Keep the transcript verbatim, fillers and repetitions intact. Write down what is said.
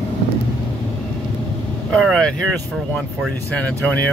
All right, here's for one for you, San Antonio.